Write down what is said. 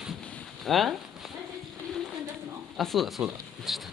あ、そうだそうだ。ちょっと。